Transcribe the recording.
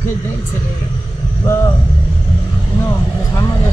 Good day today. Well, no, because my mother.